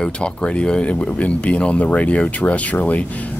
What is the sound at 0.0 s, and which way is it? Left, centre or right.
Speech, centre.